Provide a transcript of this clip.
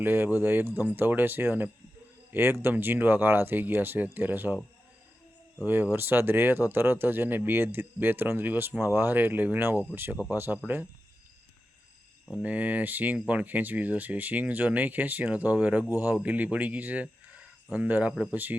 એટલે બધા એકદમ તવડે છે અને એકદમ જીંડવા કાળા થઈ ગયા છે અત્યારે સાવ. હવે વરસાદ રહે તો તરત જ એને 2-3 દિવસમાં વાહરે એટલે વીણાવવો પડશે કપાસ આપણે. અને શીંગ પણ ખેંચવી જોશે. શીંગ જો નહીં ખેંચીએ ને તો હવે રઘુ હાવ ઢીલી પડી ગઈ છે અંદર આપણે પછી.